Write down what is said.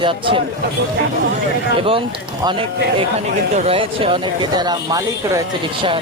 যাচ্ছেন এবং অনেক এখানে কিন্তু রয়েছে অনেকে যারা মালিক রয়েছে রিক্সা।